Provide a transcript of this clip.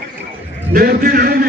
نور الدين عومي.